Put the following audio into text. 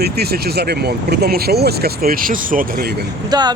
Тисячі за ремонт. При тому, що оська стоїть 600 гривень. Да.